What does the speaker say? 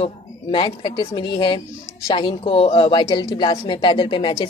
Match practice मिली है शाहीन को Vitality blast में पैदल पे मैचेस।